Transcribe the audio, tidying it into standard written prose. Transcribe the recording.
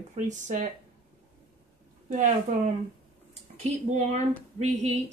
Preset. You have keep warm, reheat.